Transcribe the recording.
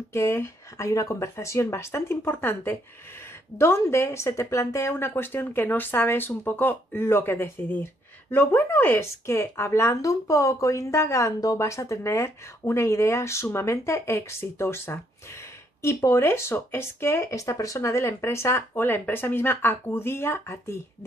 Que hay una conversación bastante importante donde se te plantea una cuestión que no sabes un poco lo que decidir. Lo bueno es que hablando un poco, indagando, vas a tener una idea sumamente exitosa. Y por eso es que esta persona de la empresa o la empresa misma acudía a ti.